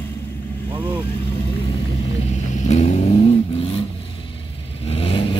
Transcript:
Bravo.